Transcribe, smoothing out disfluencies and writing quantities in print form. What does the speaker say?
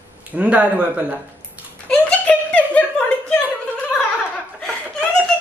എന്തായാലും കുഴപ്പമില്ല. എനിക്ക് കിട്ടില്ല പൊളിക്കാൻ. എനിക്ക്.